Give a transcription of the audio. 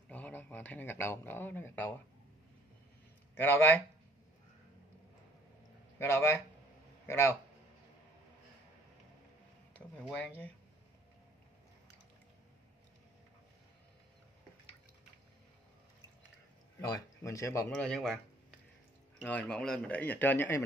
Đó đó, bạn thấy nó gật đầu đó, nó gật đầu á. Gật đầu coi. Gật đầu coi. Gật đầu. Tôi phải quen chứ. Rồi mình sẽ bồng nó lên nha các bạn. Rồi bồng lên mình để vào trên nhé.